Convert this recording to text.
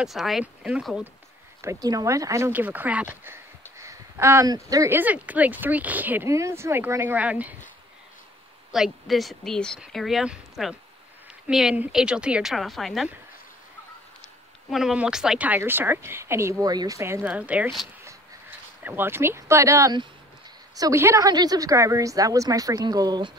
Outside in the cold, but you know what? I don't give a crap. There is like 3 kittens like running around like these area. So me and HLT are trying to find them. One of them looks like Tiger Star. Any Warriors fans out there that watch me? But so we hit 100 subscribers. That was my freaking goal.